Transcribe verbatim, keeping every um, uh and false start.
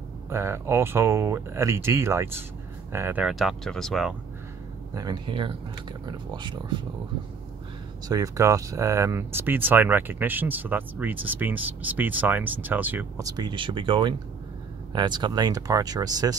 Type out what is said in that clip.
Uh, auto L E D lights, uh, they're adaptive as well. Now in here, let's get rid of wash lower flow. So you've got um, speed sign recognition, so that reads the speed, speed signs and tells you what speed you should be going. Uh, it's got lane departure assist.